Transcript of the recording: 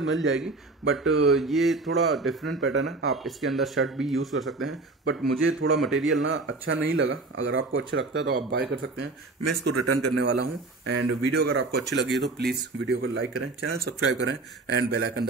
मिल जाएगी, बट ये थोड़ा डिफरेंट पैटर्न है, आप इसके अंदर शर्ट भी यूज़ कर सकते हैं। बट मुझे थोड़ा मटेरियल ना अच्छा नहीं लगा। अगर आपको अच्छा लगता है तो आप बाय कर सकते हैं। मैं इसको रिटर्न करने वाला हूँ। एंड वीडियो अगर आपको अच्छी लगी है तो प्लीज़ वीडियो को लाइक करें, चैनल सब्सक्राइब करें and bell icon.